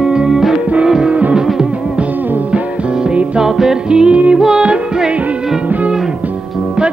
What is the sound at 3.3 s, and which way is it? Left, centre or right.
Music, centre.